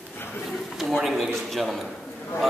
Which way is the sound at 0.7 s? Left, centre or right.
Centre.